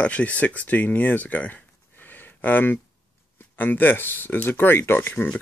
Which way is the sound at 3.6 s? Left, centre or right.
Left.